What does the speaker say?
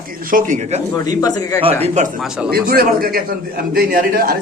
শৌখিন কাকা। ও, ডিম পারছে কাকা একটা? হ্যাঁ, ডিম পারছে। মাশাআল্লাহ। ডিম দুটো পারছে কাকা, একটা আমি দেইনি আর এটা।